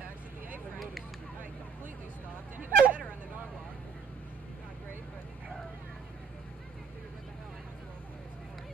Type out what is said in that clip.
At the A-frame, I completely stopped, and he was better on the dog walk. Not great, but I figured what the hell, I might as well play some more.